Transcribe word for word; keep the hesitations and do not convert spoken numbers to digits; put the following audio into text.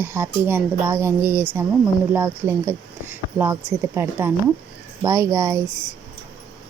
హ్యాపీగా ఎంత బాగా ఎంజాయ్ చేసాము. ముందు వ్లాగ్స్లో ఇంకా వ్లాగ్స్ అయితే పెడతాను. Bye guys.